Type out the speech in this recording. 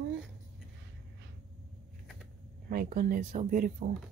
My goodness, so beautiful.